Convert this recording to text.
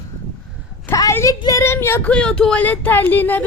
Terliklerim yakıyor, tuvalet terliğine.